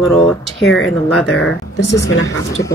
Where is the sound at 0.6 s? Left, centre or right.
Left.